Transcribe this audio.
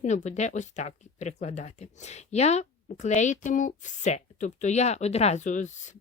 Буде ось так прикладати. Я клеїтиму все. Тобто я одразу з